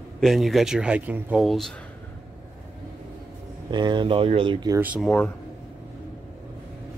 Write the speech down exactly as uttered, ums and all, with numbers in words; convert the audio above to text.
Then you got your hiking poles and all your other gear, some more.